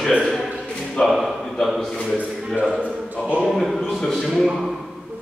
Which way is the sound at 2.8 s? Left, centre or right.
Right.